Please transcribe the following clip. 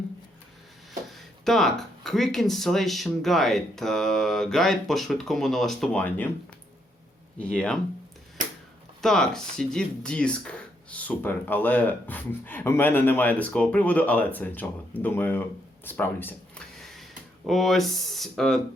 Так, Quick Installation Guide. Гайд по швидкому налаштуванню. Є. Так, CD-диск. Супер, але в мене немає дискового приводу, але це нічого. Думаю, справлюся. Ось.